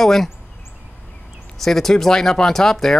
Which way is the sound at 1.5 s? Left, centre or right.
Centre.